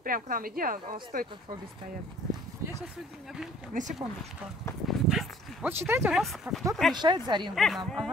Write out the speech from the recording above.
Прям к нам иди, а стойка обе стоят. Я сейчас уйду, у меня время. На секундочку. Вот считайте, у нас кто-то мешает за рингом нам. Ага.